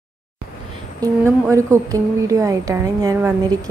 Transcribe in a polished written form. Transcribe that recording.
ഇന്നും ഒരു cooking video ആയിട്ടാണ് ഞാൻ വന്നിരിക്കുന്നത്.